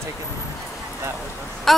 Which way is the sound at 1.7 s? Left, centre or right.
Centre.